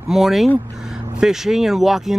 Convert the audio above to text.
Morning, fishing and walking.